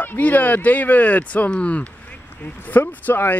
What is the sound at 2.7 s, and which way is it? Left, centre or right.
Speech, left.